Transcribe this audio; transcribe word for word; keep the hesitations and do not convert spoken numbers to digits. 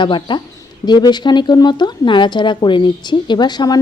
বাটা দিয়ে বেশ খানিকক্ষণ মতো নাড়াচাড়া করে নিচ্ছি। এবার সামান্য।